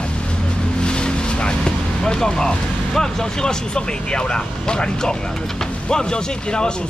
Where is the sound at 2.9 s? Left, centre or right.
Centre.